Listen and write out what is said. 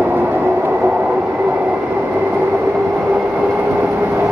(no speech)